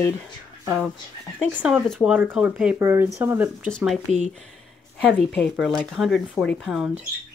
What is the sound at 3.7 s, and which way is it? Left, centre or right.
Speech, centre.